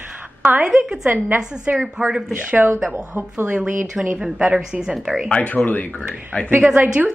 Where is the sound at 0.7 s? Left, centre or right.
Centre.